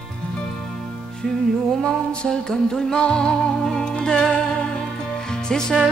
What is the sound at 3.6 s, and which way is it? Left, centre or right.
Music, centre.